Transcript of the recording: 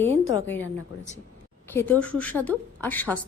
তরকারি রান্না করেছি। খেতেও সুস্বাদু আর স্বাস্থ্য।